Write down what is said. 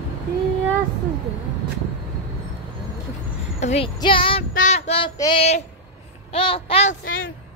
If we jump off the. Oh,